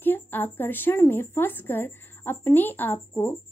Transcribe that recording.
आकर्षण में फंसकर अपने आप को।